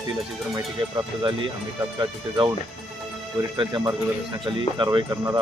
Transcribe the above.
अशी जर माहिती काही प्राप्त झाली, आम्ही तात्काळ तिथे जाऊन वरिष्ठांच्या मार्गदर्शनाखाली कारवाई करणार.